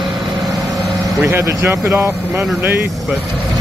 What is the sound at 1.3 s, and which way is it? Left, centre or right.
Speech, right.